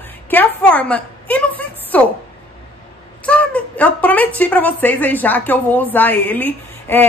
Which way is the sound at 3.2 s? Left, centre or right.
Centre.